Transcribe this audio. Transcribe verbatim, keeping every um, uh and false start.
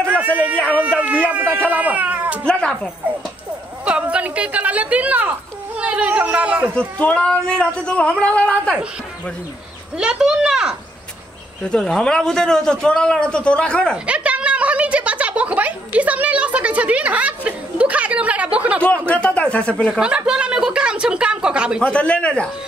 से ले लिया हम जब धिया पुता खेलाबा लगा पर। कब कनि के कला लेतिन ना नहीं रही हमरा लग। तो तोरा नहीं रहते तो हमरा लड़ाते। ले तू ना। तो, तो हमरा बुते नहीं तो तोरा लड़ाते तो राखो ना। एक टांगना में हमी जे बच्चा बोकबै ई सब नहीं ल सकै छथिन, हाथ दुखा गेल हमरा बोकना। तो कतऽ जाइ छै से पहिले कह। हमरा टोला में एगो काम छै, हम काम क के आबै छी। हां त लेने जा।